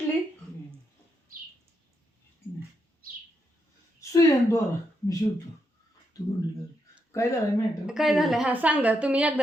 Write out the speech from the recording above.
सुई आणि दोरा मी शिवतो. तू गुंडीला काय झालं मॅटर? काय झालं? हा, सांगा तुम्ही एकदा.